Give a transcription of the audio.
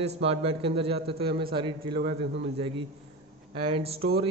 Smart band के अंदर जाते हैं तो हमें सारी डिटेल वगैरह देखने को मिल जाएगी। And store.